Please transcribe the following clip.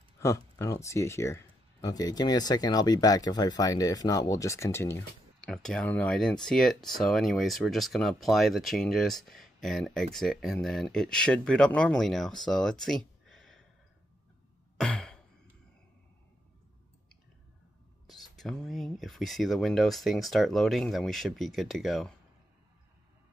Huh, I don't see it here. Okay, give me a second. I'll be back if I find it. If not, we'll just continue. Okay, I don't know. I didn't see it. So anyways, we're just going to apply the changes and exit, and then it should boot up normally now. So let's see. Just going. If we see the Windows thing start loading, then we should be good to go.